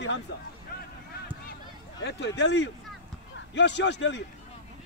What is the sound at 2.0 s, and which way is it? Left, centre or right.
Speech, left.